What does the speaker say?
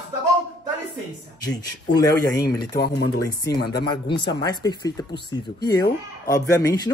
Tá bom? Dá licença. Gente, o Léo e a Emily estão arrumando lá em cima da bagunça mais perfeita possível. E eu, obviamente, não